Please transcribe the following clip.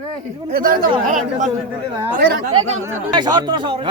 শহর তোরা শহর।